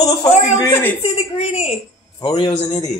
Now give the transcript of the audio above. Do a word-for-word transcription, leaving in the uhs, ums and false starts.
The fucking greenie. Oreo couldn't see the greenie. Oreo's an idiot.